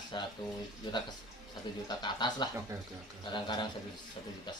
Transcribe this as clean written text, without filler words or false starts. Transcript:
1 juta ke atas lah. Oke. Kadang-kadang 1,5 juta.